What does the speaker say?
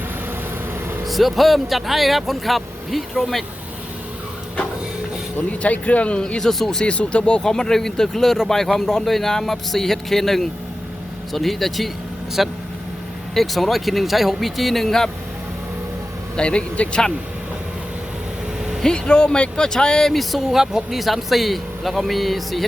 เสือเพิ่มจัดให้ครับคนขับฮิโรเมก ตัวนี้ใช้เครื่อง Isuzu 4สูบเทอร์โบคอมมันเร็วอินเตอร์คูลเลอร์ระบายความร้อนด้วยน้ำครับ 4HK1 ส่วนฮิตาชิ ZX 200-1ใช้ 6BG1 ครับ Direct Injection ฮิโรเมกก็ใช้มิซูครับ 6D34 แล้วก็มี 4